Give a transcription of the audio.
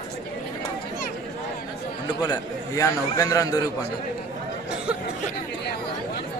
ఉండిపోలే ఇయ్యన్న ఉపేంద్ర దొరికి పండు.